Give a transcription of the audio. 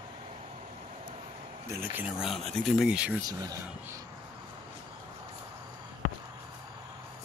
They're looking around. I think they're making sure it's the right house.